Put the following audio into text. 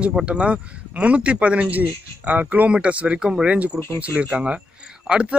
பார்த்தோம்னா 315 கிலோமீட்டர்ஸ் வரைக்கும் ரேஞ்சு கொடுக்கும்னு சொல்லியிருக்காங்க. அடுத்த.